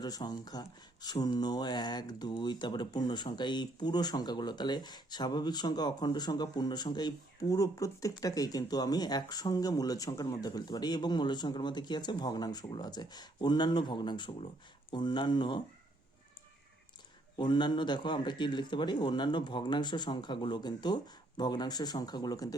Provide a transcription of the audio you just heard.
সংখ্যা 0, 1, 2, তারপরে পূর্ণ সংখ্যা, এই পুরো সংখ্যাগুলো, তাহলে স্বাভাবিক সংখ্যা, অখণ্ড সংখ্যা, পূর্ণ সংখ্যা, এই পুরো প্রত্যেকটাকেই কিন্তু আমি একসঙ্গে মূলদ সংখ্যার মধ্যে ফেলতে পারি। এবং মূলদ সংখ্যার মধ্যে কি আছে? ভগ্নাংশগুলো আছে, অন্যান্য ভগ্নাংশগুলো, অন্যান্য দেখো আমরা কি লিখতে পারি, অন্যান্য ভগ্নাংশ সংখ্যাগুলো কিন্তু।